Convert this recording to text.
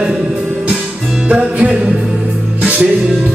だけど。